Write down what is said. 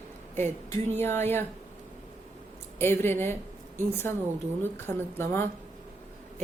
Dünyaya, evrene insan olduğunu kanıtlama.